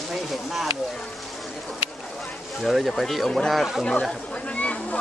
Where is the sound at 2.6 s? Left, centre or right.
Centre.